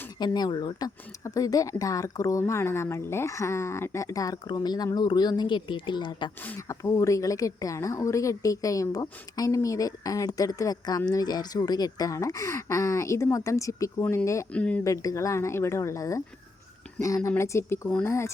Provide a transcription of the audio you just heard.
എന്നേ ഉള്ളൂ കേട്ടോ. അപ്പോൾ ഇത് ഡാർക്ക് റൂമാണ് നമ്മളുടെ. ഡാർക്ക് റൂമിൽ നമ്മൾ ഉറിയൊന്നും കെട്ടിയിട്ടില്ല കേട്ടോ. അപ്പോൾ ഉറികൾ കെട്ടുകയാണ്. ഉറി കെട്ടി കഴിയുമ്പോൾ അതിന്റെ മീതെ എടുത്തെടുത്ത് വെക്കാമെന്ന് വിചാരിച്ച് ഉറി കെട്ടുകയാണ്. ഇത് മൊത്തം ചിപ്പിക്കൂണിന്റെ ബെഡുകളാണ് ഇവിടെ ഉള്ളത്. നമ്മൾ ചിപ്പിക്കൂണ്.